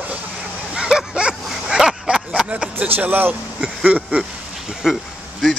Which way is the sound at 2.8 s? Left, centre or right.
Right.